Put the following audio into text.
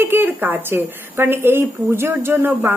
কাছে, কারণ এই পুজোর জন্য।